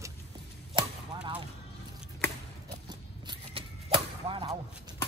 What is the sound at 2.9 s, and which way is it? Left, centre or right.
Whip, centre.